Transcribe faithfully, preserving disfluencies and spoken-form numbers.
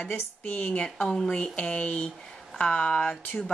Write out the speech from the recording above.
This being at only a uh, two.